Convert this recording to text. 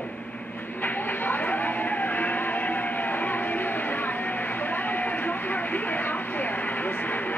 I don't have anything nice, but I don't hurt me out there. Listen.